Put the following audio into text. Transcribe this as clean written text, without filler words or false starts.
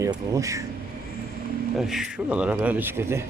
Yapılmış. Evet, şuralara ben bisikleti.